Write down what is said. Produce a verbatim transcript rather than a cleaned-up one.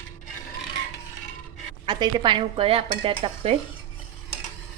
आता इथे पाणी उकळले, आपण त्यात टाकतोय.